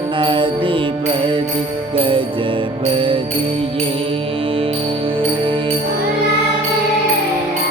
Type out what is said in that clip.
அதிபதி கஜபதியே.